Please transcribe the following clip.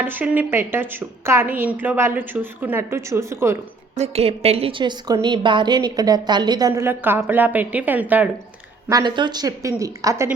మనుషుల్ని పెట్టచ్చు, కానీ ఇంట్లో వాళ్ళు చూసుకున్నట్టు చూసుకోరు. అందుకే పెళ్లి చేసుకొని భార్యని ఇక్కడ తల్లిదండ్రులకు కాపలా పెట్టి వెళ్తాడు. మనతో చెప్పింది. అతని.